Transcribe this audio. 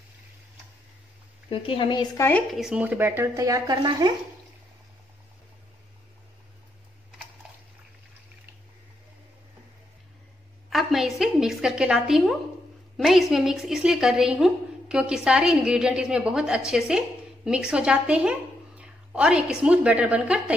क्योंकि हमें इसका एक स्मूथ बैटर तैयार करना है। अब मैं इसे मिक्स करके लाती हूँ। मैं इसमें मिक्स इसलिए कर रही हूँ क्योंकि सारे इंग्रेडिएंट इसमें बहुत अच्छे से मिक्स हो जाते हैं और एक स्मूथ बैटर बनकर तैयार।